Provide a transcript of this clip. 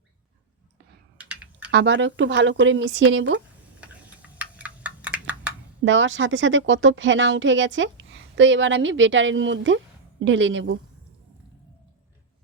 আবারও একটু ভালো করে মিশিয়ে নেব। দেওয়ার সাথে সাথে কত ফেনা উঠে গেছে। তো এবার আমি বেটারের মধ্যে ঢেলে নেব।